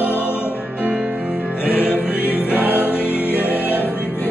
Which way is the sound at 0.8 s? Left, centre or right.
Right.